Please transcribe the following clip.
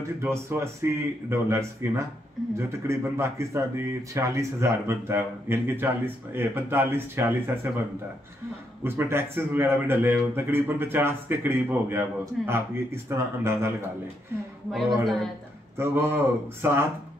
थी $280 की ना, जो तकरीबन पाकिस्तानी 46,000 बनता है, यानी कि 40, 45, 46 ऐसे बनता है। उसमें टैक्सेस वगैरह भी डले हो, तकरीबन 50 के करीब हो गया वो। आप ये इस तरह अंदाजा लगा लें। और तो वो सात।